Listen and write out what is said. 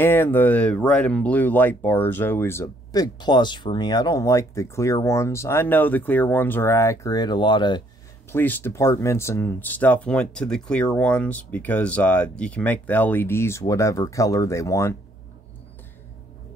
And the red and blue light bar is always a big plus for me. I don't like the clear ones. I know the clear ones are accurate. A lot of police departments and stuff went to the clear ones because you can make the LEDs whatever color they want.